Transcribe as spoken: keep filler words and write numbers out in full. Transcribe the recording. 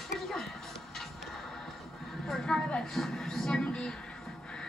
Pretty good. For a car that's seventy.